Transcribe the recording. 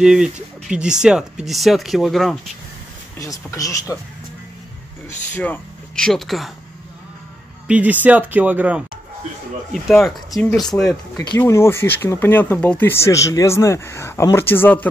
9, 50 килограмм. Сейчас покажу, что все четко. 50 килограмм. Итак, Timbersled. Какие у него фишки? Ну, понятно, болты все железные. Амортизатор.